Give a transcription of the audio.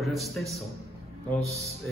Projeto de extensão. Nós